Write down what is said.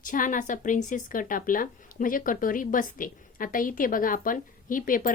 छान असा princess cut आपला म्हणजे कटोरी बसते. आता इथे बघा, आपण ही पेपर.